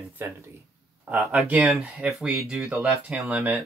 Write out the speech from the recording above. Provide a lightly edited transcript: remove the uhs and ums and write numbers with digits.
infinity. Again, if we do the left-hand limit,